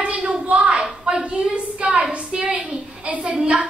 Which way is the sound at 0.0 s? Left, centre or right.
Right.